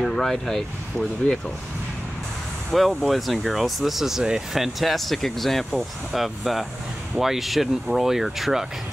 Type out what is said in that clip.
Your ride height for the vehicle. Well, boys and girls, this is a fantastic example of why you shouldn't roll your truck.